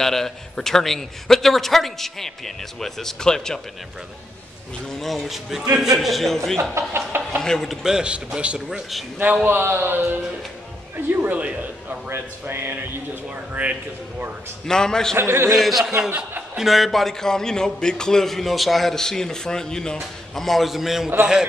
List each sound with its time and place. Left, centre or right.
0.0 s a man's voice: centre
5.0 s a man's voice: centre
6.6 s speech: right
7.4 s a man's voice: centre
7.8 s speech: centre
9.2 s speech: right
11.3 s a man's voice: centre
12.1 s speech: right
14.7 s a man's voice: centre
15.1 s speech: right
16.1 s speech: right
16.5 s a man's voice: centre